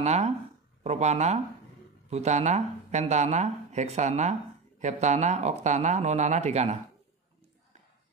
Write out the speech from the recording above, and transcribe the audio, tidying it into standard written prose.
Propana, butana, pentana, heksana, heptana, oktana, nonana, dekana.